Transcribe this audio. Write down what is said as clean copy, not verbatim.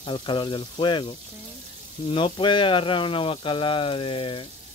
Al calor del fuego. Sí. No puede agarrar una guacalada de.